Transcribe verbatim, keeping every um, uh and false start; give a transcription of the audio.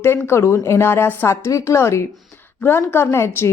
देवतेंकडून येणाऱ्या सात्विक लहरी ग्रहण करण्याची.